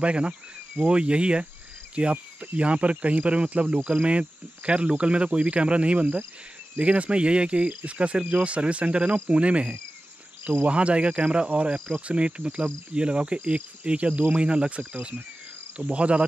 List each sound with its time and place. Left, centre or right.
0.0 s cricket: right
14.8 s speech: right
15.8 s cricket: right